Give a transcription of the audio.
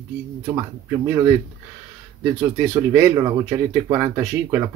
Insomma, più o meno del suo stesso livello. La Cocciaretto è 45, la